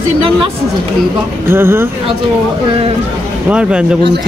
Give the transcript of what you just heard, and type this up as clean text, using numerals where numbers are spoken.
Sind, dann lassen Sie es lieber. Also Var bende bunun.